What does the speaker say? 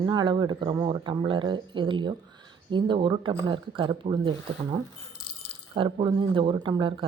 என்ன அளவு எடுக்கிறோமோ, ஒரு டம்ளரு எதுலேயோ, இந்த ஒரு டம்ளருக்கு கருப்பு உளுந்து எடுத்துக்கணும். கருப்பு உளுந்து இந்த ஒரு டம்ளருக்கு.